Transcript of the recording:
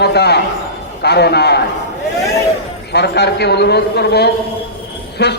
কারণ নাই। সরকারকে অনুরোধ করব।